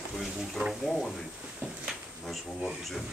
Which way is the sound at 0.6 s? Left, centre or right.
Right.